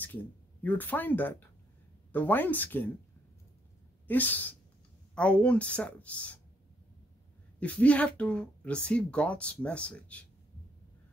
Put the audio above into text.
Skin, you would find that the wineskin is our own selves. If we have to receive God's message,